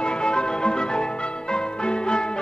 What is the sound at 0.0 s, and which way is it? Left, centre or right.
Music, left.